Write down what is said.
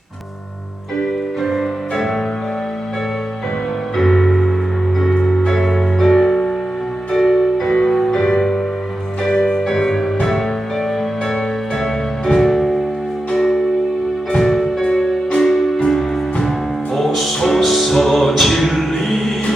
보소서 진리.